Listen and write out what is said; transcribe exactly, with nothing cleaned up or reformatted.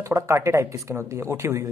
थोड़ा कांटे टाइप की स्किन होती है, उठी हुई।